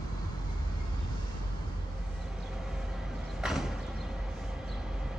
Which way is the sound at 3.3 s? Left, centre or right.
Centre.